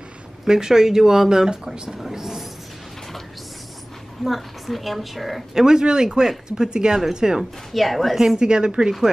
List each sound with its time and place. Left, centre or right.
0.5 s speech: centre
4.2 s a woman's voice: centre
5.5 s speech: centre
7.7 s a woman's voice: centre
8.4 s a woman's voice: centre